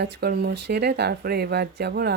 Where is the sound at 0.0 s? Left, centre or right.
Right.